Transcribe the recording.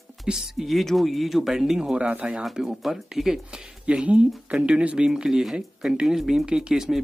इस ये जो बेंडिंग हो रहा था यहाँ पे ऊपर, ठीक है, यही कंटिन्यूस बीम के लिए है। कंटिन्यूस बीम के केस में।